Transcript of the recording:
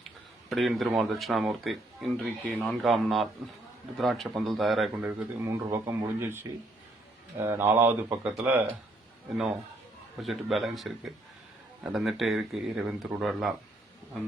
அடியேன் திருமால் தட்சிணாமூர்த்தி. இன்றைக்கு நான்காம் நாள் ருத்ராட்ச பந்தல் தயாராகி கொண்டிருக்குது. 3 பக்கம் முடிஞ்சிருச்சு. நாலாவது பக்கத்தில் இன்னும் பட்ஜெட் பேலன்ஸ் இருக்குது, நடந்துகிட்டே இருக்குது. இறைவன் திருவிழாலாம்.